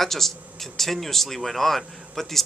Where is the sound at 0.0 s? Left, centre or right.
Centre.